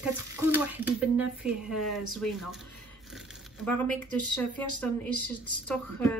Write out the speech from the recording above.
كتكون واحد البنه فيه زوينة. Waarom ik dus vers, dan is het toch.